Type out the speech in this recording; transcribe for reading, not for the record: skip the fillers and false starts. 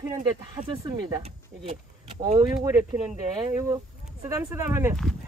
피는데 다 좋습니다. 이게 5, 6월에 피는데 이거 쓰담쓰담 하면.